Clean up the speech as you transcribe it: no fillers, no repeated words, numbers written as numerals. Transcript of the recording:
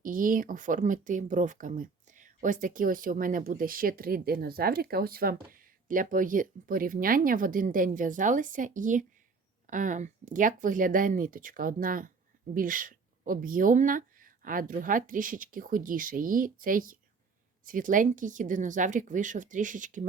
І оформити бровками. Ось такі ось у мене буде ще три динозаврика. Ось вам для порівняння: в один день в'язалися і як виглядає ниточка. Одна більш об'ємна, а друга трішечки худіша. І цей світленький динозаврик вийшов трішечки.